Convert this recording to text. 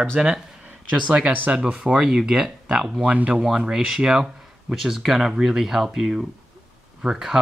In it. Just like I said before, you get that 1-to-1 ratio, which is gonna really help you recover.